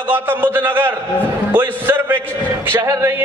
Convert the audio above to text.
गौतम बुद्ध नगर कोई सिर्फ एक शहर नहीं।